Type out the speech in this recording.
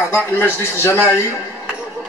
أعضاء المجلس الجماعي.